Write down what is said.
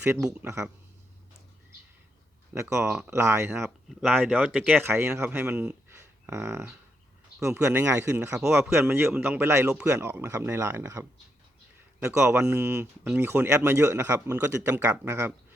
Facebook นะครับ แล้วก็ Line นะครับ Line เดี๋ยวจะแก้ไขนะครับ ให้มัน เพิ่มเพื่อนได้ง่ายขึ้นนะครับ เพราะว่าเพื่อนมันเยอะมันต้องไปไล่ลบเพื่อนออกนะครับใน Line นะครับ แล้วก็วันหนึ่งมันมีคนแอดมาเยอะนะครับ มันก็จะจำกัดนะครับ